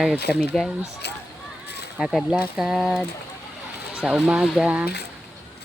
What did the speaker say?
Kami, guys. Lakad-lakad sa umaga.